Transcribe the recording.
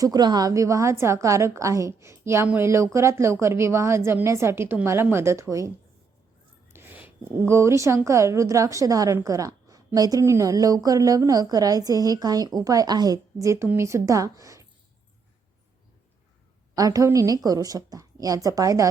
शुक्र हा विवाहाचा कारक आहे, यामुळे लवकरात लवकर विवाह जमण्यासाठी तुम्हाला मदत होईल. गौरीशंकर रुद्राक्ष धारण करा. मैत्रिणींनो, लवकर लग्न करायचे हे काही उपाय आहेत जे तुम्ही सुद्धा आठवणीने करू शकता. याचा फायदा.